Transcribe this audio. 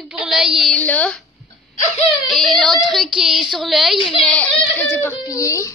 Pour l'œil est là. Et l'autre truc est sur l'œil, mais très éparpillé.